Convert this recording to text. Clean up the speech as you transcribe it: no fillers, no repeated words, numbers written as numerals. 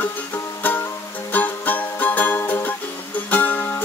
(no speech)